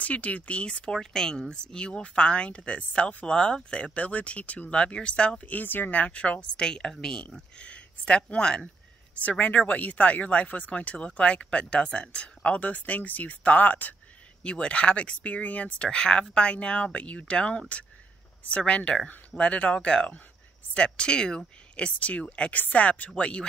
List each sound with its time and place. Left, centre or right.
0.0 s speech: left
0.9 s speech: centre
5.4 s speech: left
14.4 s speech: left
15.9 s speech: centre